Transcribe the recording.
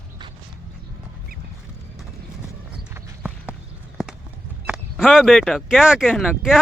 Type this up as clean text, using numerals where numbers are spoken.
હા બેટા, ક્યાં કહેના, ક્યાં?